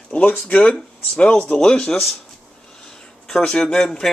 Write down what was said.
It looks good, smells delicious. Courtesy of Ned and